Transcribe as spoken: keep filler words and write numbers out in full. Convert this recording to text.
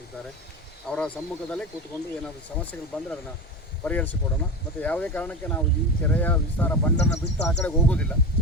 ಇದ್ದಾರೆ. ಅವರ ಸಮ್ಮುಖದಲ್ಲೇ ಕೂತ್ಕೊಂಡು ಏನಾದರೂ ಸಮಸ್ಯೆಗಳು ಬಂದರೆ ಅದನ್ನು ಪರಿಹರಿಸಿಕೊಡೋಣ. ಮತ್ತು ಯಾವುದೇ ಕಾರಣಕ್ಕೆ ನಾವು ಈ ಕೆರೆಯ ವಿಸ್ತಾರ ಬಂಡನ್ನು ಬಿಟ್ಟು ಆ ಕಡೆಗೆ ಹೋಗೋದಿಲ್ಲ.